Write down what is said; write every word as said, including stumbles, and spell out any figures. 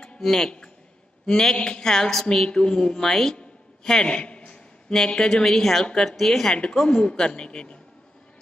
Neck. Neck helps me to move my head. Neck का जो मेरी हेल्प करती है हेड को मूव करने के लिए।